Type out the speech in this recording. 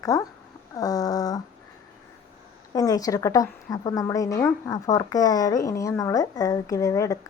Engage എടുക്കട്ടോ. അപ്പോൾ നമ്മൾ ഇനിയും 4K ആയാൽ ഇനിയും നമ്മൾ ഗിവ് അവേ.